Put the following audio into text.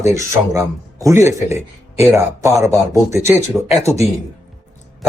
সংগ্রাম গুলিয়ে ফেলে এরা বারবার বলতে চেয়েছিল এতদিন।